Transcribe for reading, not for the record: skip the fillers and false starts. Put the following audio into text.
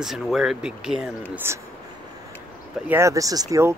And where it begins. But yeah, this is the old